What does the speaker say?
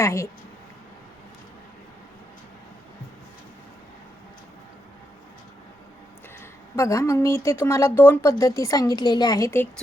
आहे. बघा, मग मी इथे तुम्हाला दोन पद्धती सांगितलेल्या आहेत. एक